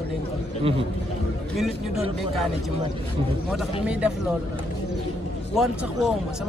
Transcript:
Dénkoon ñu nit ñu doon dénkaane ci moom. Moo tax bi muy def loolu woon sax woowu ma sama.